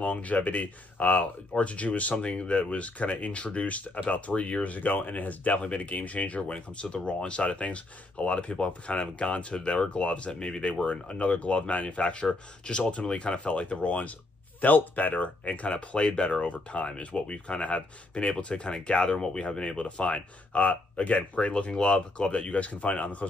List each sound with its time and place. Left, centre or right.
0.0 s speech: left
6.5 s speech: left